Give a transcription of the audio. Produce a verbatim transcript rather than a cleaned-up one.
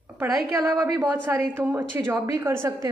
पढ़ाई के अलावा भी बहुत सारी तुम अच्छी जॉब भी कर सकते।